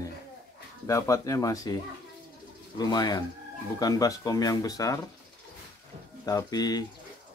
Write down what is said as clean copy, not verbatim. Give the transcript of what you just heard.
Dapatnya masih lumayan, bukan baskom yang besar, tapi.